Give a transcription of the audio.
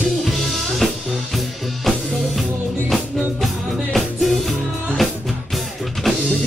Too hot.